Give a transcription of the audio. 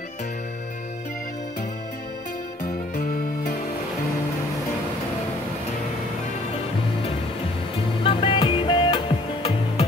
My baby.